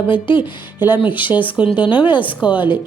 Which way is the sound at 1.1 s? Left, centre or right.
Left.